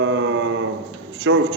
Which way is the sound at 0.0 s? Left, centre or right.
Right.